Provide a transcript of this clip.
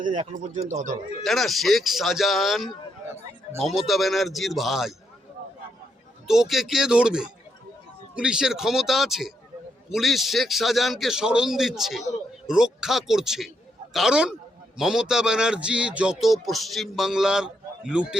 এখনো পর্যন্ত অধরা। না, শেখ শাহজাহান মমতা ব্যানার্জির ভাই, তোকে কে ধরবে? পুলিশের ক্ষমতা আছে? পুলিশ শেখ শাহজাহানকে শরণ দিচ্ছে, রক্ষা করছে। কারণ মমতা ব্যানার্জি যত পশ্চিম বাংলার লুটে।